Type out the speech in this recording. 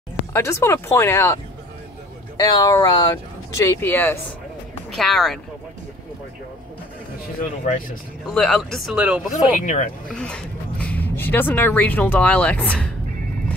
I just want to point out our GPS, Karen. She's a little racist. Just a little. A little ignorant. She doesn't know regional dialects.